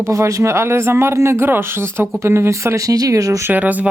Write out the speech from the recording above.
Kupowaliśmy, ale za marny grosz został kupiony, więc wcale się nie dziwię, że już się rozwalił.